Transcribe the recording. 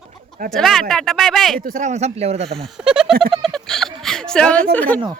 चला, tata, bye bye. तू श्रावण संपल्यावर आता मग. श्रावण. कोंबड्यांनो.